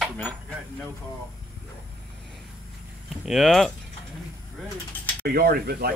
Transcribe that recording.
For a minute. I got no call. Yeah. Yardage, but like.